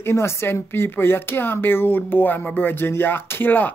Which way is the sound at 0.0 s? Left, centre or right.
Left.